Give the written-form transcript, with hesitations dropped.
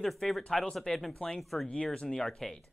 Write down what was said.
Their favorite titles that they had been playing for years in the arcade.